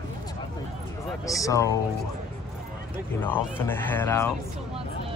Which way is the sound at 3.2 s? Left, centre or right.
Centre.